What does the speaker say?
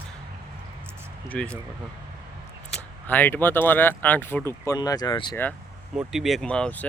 જોઈ શકો છો. હાઇટમાં તમારે 8 ફૂટ ઉપરના ઝાડ છે. આ મોટી બેગમાં આવશે.